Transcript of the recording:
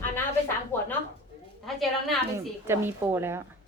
อาน้ำเอาไปสามขวดเนาะ ถ้าเจลล้างหน้าเป็นสี่ขวด จะมีโปรแล้ว